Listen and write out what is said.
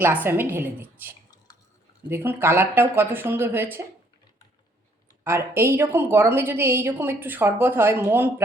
গ্লাসে আমি ঢেলে দিচ্ছি। দেখুন কালারটাও কত সুন্দর হয়েছে। আর এই রকম গরমে যদি এই রকম একটু শরবত হয়, মন।